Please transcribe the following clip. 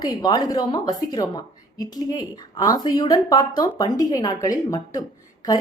வாழுகிறோமா வசிக்கிறோமா? இட்லியை ஆசையுடன் பார்த்தோம் பண்டிகை நாட்களில் மட்டும்.